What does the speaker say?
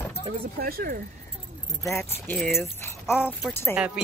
It was a pleasure. That is all for today.